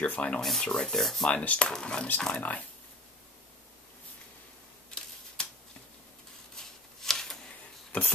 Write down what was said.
Your final answer right there, minus 2 minus 9i. The